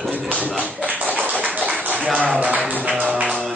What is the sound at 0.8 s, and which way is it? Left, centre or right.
Tap, right.